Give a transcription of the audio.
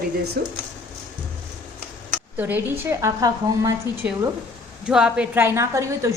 દઈશું. તો રેડી છે આખા ઘઉંમાંથી ચેવડો. જો આપે ટ્રાય ના કરી હોય તો.